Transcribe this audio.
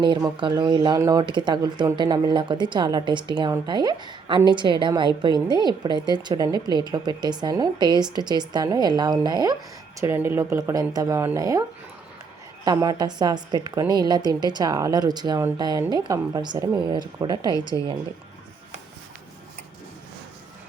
పన్నీర్ ముక్కలు ఇలా నోటికి తగులుతుంటే నమిలిన కొద్దీ చాలా టేస్టీగా ఉంటాయి. అన్నీ చేయడం అయిపోయింది. ఇప్పుడైతే చూడండి ప్లేట్లో పెట్టేశాను. టేస్ట్ చేస్తాను ఎలా ఉన్నాయో చూడండి. లోపల కూడా ఎంత బాగున్నాయో. టమాటా సాస్ పెట్టుకొని ఇలా తింటే చాలా రుచిగా ఉంటాయండి. కంపల్సరీ మీరు కూడా ట్రై చేయండి.